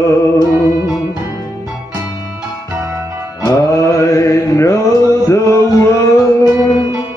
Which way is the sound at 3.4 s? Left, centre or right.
Left.